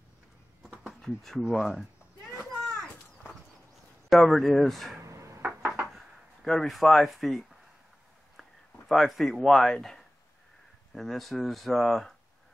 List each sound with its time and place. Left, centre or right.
1.0 s speech: centre
2.3 s children playing: centre
4.1 s speech: centre
5.0 s a sound: right
5.4 s a sound: centre
5.9 s speech: centre